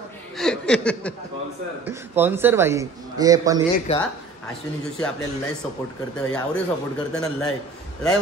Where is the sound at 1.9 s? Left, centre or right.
Centre.